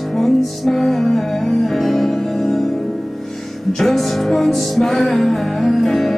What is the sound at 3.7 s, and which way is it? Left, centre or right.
Music, centre.